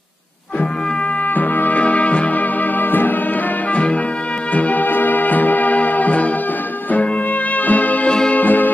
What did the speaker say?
(no speech)